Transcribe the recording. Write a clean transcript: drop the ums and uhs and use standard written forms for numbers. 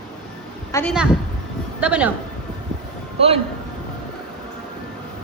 അതിനാ ഇതാ പനോ ഓൻ.